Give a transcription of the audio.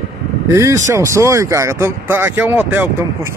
Isso é um sonho, cara. Aqui é um hotel que estamos construindo.